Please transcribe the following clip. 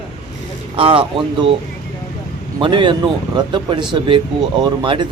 ಆ ಒಂದು ಮನವಿಯನ್ನು ರದ್ದುಪಡಿಸಬೇಕು. ಅವರು ಮಾಡಿದ.